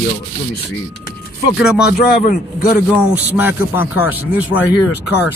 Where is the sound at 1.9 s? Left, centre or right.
Left.